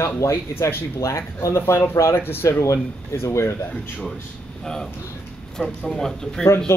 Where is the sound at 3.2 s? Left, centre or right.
Left.